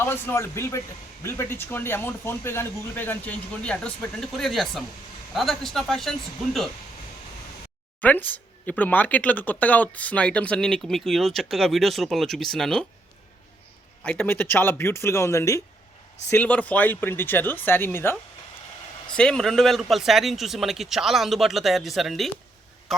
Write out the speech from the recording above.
కావాల్సిన వాళ్ళు bill పెట్టించుకోండి. Amount PhonePe కానీ గూగుల్ పే కానీ చేయించుకోండి. అడ్రస్ పెట్టండి, కొరియర్ చేస్తాము. రాధాకృష్ణ ఫ్యాషన్స్, గుంటూరు. ఫ్రెండ్స్, ఇప్పుడు మార్కెట్లోకి కొత్తగా వస్తున్న ఐటమ్స్ అన్నీ మీకు ఈరోజు చక్కగా వీడియోస్ రూపంలో చూపిస్తున్నాను. ఐటమ్ అయితే చాలా బ్యూటిఫుల్గా ఉందండి. Silver foil print ఇచ్చారు శారీ మీద. సేమ్ 2000 రూపాయల శారీని చూసి మనకి చాలా అందుబాటులో తయారు చేశారండి.